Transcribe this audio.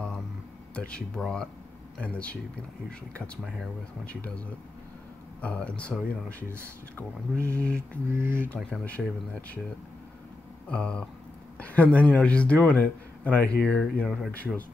That she brought and that she, you know, usually cuts my hair with when she does it. And so, you know, she's just going like kind of shaving that shit. And then, you know, she's doing it, and I hear, you know, like she goes,